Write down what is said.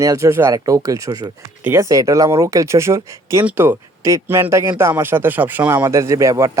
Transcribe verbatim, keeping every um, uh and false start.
শ্বশুর আর একটা উকিল শ্বশুর, ঠিক আছে? এটা হলো আমার উকিল শ্বশুর, কিন্তু ট্রিটমেন্টটা কিন্তু আমার সাথে সবসময় আমাদের যে ব্যবহারটা।